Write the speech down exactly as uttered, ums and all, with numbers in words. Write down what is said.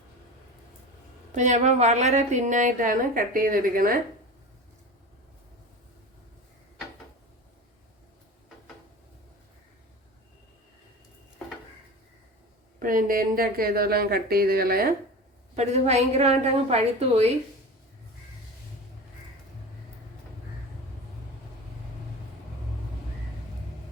അപ്പം ഞാൻ വളരെ തിന്നായിട്ടാണ് കട്ട് ചെയ്തെടുക്കണേ. അപ്പം ഇതിന്റെ എൻഡൊക്കെ ഇതെല്ലാം കട്ട് ചെയ്ത് കളയാം. അപ്പം ഇത് ഭയങ്കരമായിട്ടങ്ങ് പഴുത്തു പോയി.